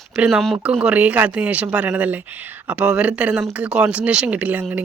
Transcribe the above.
പിന്നെ നമുക്കും കുറേ കാലത്തിന് ശേഷം പറയണതല്ലേ, അപ്പോൾ അവരെ തന്നെ നമുക്ക് കോൺസെൻട്രേഷൻ കിട്ടില്ല അങ്ങനെ.